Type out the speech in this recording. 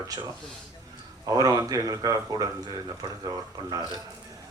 வச்சோம். அவரும் வந்து எங்களுக்காக கூட இருந்து இந்த படத்தை ஒர்க் பண்ணார்.